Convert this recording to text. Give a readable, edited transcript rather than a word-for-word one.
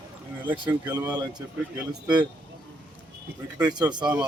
నేను ఎలక్షన్ గెలవాలని చెప్పి, గెలిస్తే వెంకటేశ్వర స్వామి.